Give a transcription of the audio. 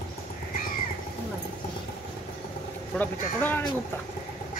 थोड़ा पीछे, थोड़ा आगे गुप्ता।